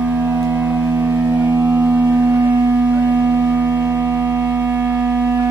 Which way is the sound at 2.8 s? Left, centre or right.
Right.